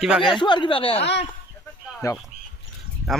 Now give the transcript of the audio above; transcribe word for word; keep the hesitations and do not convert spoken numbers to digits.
কিবাকে? আছো আৰু কিবাকে। দিয়ক।